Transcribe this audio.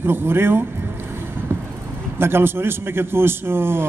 Μικροχωρίου. Να καλωσορίσουμε και τους